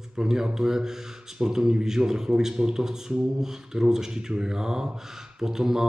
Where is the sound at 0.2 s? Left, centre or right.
Centre.